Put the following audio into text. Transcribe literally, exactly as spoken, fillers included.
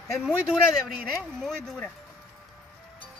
Es muy dura de abrir, ¿eh? Muy dura.